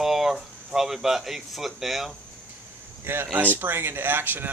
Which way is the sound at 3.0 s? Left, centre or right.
Right.